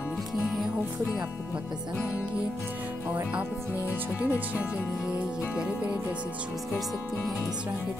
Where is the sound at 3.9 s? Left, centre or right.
Right.